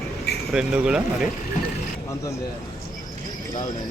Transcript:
రెండు కూడా మరి. 19.